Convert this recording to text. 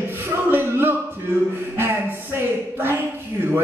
Truly look to and say thank you.